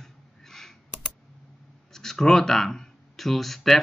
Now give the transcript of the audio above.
Scroll down to Step.